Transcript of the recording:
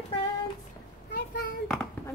Friends. Hi, friends.